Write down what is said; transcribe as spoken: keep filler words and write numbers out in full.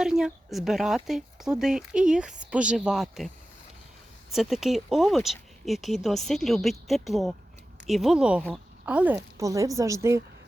Збирати плоди і їх споживати. Це такий овоч, який досить любить тепло і волого, але полив завжди.